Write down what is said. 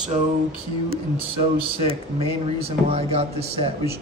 So cute and so sick. The main reason why I got this set was